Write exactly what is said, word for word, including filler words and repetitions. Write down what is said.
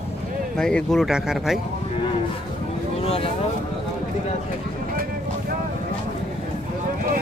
ভাই, এই গরুটা কার ভাই?